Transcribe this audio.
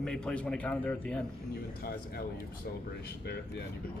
Made plays when it counted there at the end. And you and Ty's alley-oop celebration there at the end, you've been